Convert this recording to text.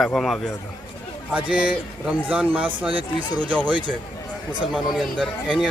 રાખવામાં આવ્યો હતો. આજે રમઝાન માસના જે 30 રોજા હોય છે મુસલમાનોની અંદર, એની